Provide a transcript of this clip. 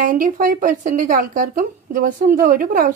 95% ആൾക്കാർക്കും ദിവസം ഒരു പ്രാവശ്യം.